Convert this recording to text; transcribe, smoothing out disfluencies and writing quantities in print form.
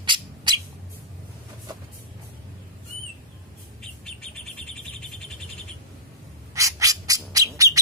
(no speech)